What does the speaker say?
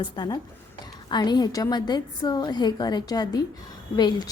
असताना. आणि ह्याच्यामध्येच हे करायच्या आधी वेलची.